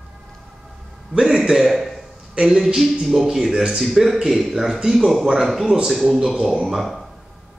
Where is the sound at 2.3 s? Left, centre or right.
Centre.